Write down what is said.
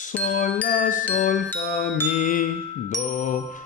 Sol, la, sol, fa, mi, do.